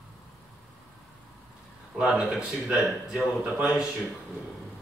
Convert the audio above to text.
Ладно, как всегда, дело утопающих.